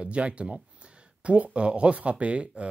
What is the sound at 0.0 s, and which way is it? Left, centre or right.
Speech, right.